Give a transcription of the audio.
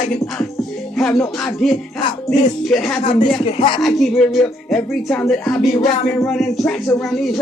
I have no idea how this could happen. Yeah, I keep it real every time that I be rapping, running tracks around these.